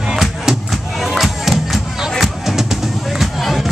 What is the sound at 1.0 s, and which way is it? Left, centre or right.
Music, centre.